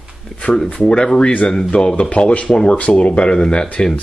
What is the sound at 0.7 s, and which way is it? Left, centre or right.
Speech, left.